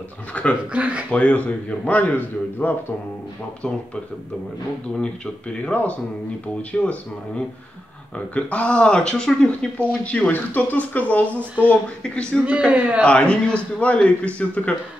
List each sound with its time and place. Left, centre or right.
0.3 s speech: left
0.7 s a man's voice: right
1.1 s speech: left
4.9 s speech: centre
12.0 s speech: centre
12.4 s a man's voice: right
13.0 s speech: centre